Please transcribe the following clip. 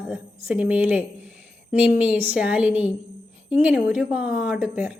സിനിമയിലെ നിമ്മി, ശാലിനി, ഇങ്ങനെ ഒരുപാട് പേർ.